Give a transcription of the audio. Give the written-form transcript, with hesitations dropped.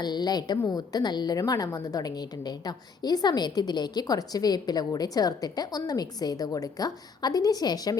നല്ലതായിട്ട് മൂത്ത് നല്ലൊരു മണം വന്ന് തുടങ്ങിയിട്ടുണ്ട് കേട്ടോ. ഈ സമയത്ത് ഇതിലേക്ക് കുറച്ച് വേപ്പില കൂടി ചേർത്തിട്ട് ഒന്ന് മിക്സ് ചെയ്ത് കൊടുക്കുക. അതിന് ശേഷം